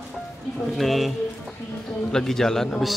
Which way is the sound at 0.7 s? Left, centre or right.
Centre.